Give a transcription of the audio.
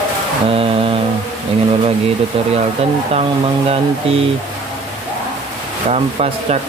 Ingin berbagi tutorial tentang mengganti kampas cak.